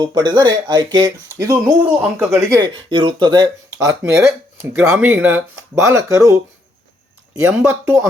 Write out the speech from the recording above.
ಪಡೆದರೆ ಆಯ್ಕೆ. ಇದು 100 ಅಂಕಗಳಿಗೆ ಇರುತ್ತದೆ. ಆತ್ಮೀಯರೇ, ಗ್ರಾಮೀಣ ಬಾಲಕರು 80.